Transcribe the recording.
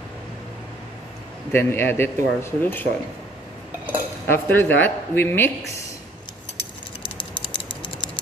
Then we add it to our solution. After that, we mix.